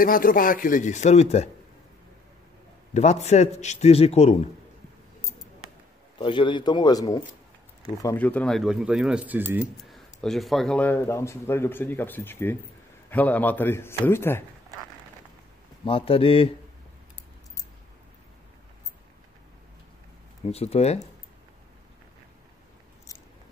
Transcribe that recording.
Má drobáky, lidi, sledujte. 24 korun. Takže lidi, tomu vezmu. Doufám, že ho teda najdu, ať mu to nikdo nezcizí. Takže fakt, hele, dám si to tady do přední kapsičky. Hele, a má tady, sledujte. Má tady, no co to je?